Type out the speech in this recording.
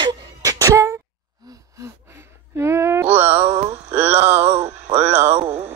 Low, low, low.